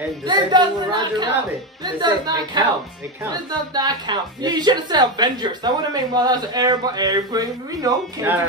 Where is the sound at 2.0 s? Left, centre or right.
Centre.